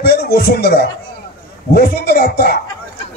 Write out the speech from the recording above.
పేరు వసుంధర, వసుంధర అత్త.